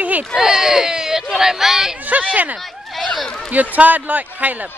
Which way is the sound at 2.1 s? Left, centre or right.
Right.